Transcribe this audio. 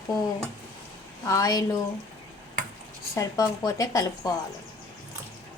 ఉప్పు, ఆయిలు సరిపోకపోతే కలుపుకోవాలి.